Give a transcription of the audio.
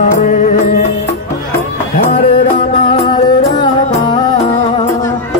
Hare Hare Rama, Hare Rama.